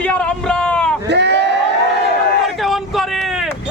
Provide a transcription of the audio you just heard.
আর আমরা কেমন করে?